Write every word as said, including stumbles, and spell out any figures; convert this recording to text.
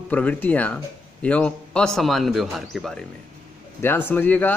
प्रवृत्तियां एवं असामान्य व्यवहार के बारे में। ध्यान समझिएगा।